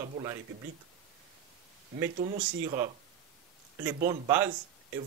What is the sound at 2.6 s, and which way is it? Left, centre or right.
Speech, centre.